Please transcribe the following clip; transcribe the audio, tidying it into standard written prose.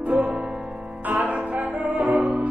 あなたの。